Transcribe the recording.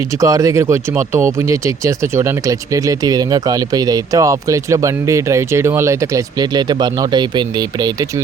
Fridge car దగ్గరికి వచ్చి మొత్తం ఓపెన్ చేసి చెక్ చేస్తే చూడండి, క్లచ్ ప్లేట్లు అయితే ఈ విధంగా కాలిపోయి, అయితే ఆఫ్ క్లచ్ లో బండి డ్రైవ్ చేయడం వల్ల అయితే క్లచ్ ప్లేట్లు అయితే బర్న్అవుట్ అయిపోయింది. ఇప్పుడైతే.